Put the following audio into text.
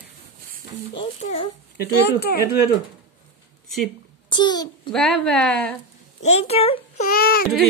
এইটো। এইটো, এইটো, এইটো, এইটো। Sheep. Sheep. বাবা। এইটো। এইটো কি?